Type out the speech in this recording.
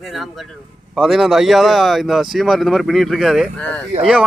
பார்த்தீங்கன்னா அந்த ஐயா தான் இந்த சீமார் இந்த மாதிரி பின்னிட்டு இருக்காரு. ஐயா.